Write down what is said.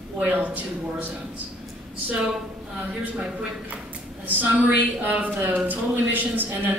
oil to war zones. So here's my quick summary of the total emissions and then